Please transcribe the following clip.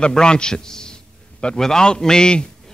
The branches. But without me,